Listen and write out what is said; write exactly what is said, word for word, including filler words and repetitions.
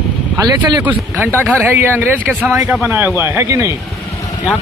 हाँ ले चलिए, कुछ घंटा घर है, ये अंग्रेज के समय का बनाया हुआ है, है कि नहीं? यहाँ।